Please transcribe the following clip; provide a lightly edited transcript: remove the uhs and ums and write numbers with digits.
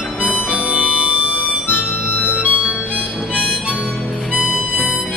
(no speech)